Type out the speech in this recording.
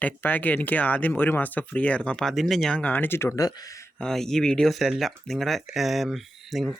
Tech pack എനിക്ക് ആദ്യം ഒരു മാസം ഫ്രീ ആയിരുന്നു. അപ്പോൾ അതിന്റെ ഞാൻ കാണിച്ചിട്ടുണ്ട് ഈ വീഡിയോസിലെല്ലാം. നിങ്ങളുടെ.